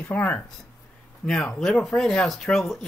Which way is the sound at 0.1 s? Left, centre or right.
Centre.